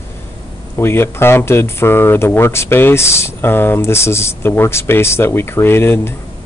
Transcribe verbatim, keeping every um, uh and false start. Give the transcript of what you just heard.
We get prompted for the workspace. Um, this is the workspace that we created.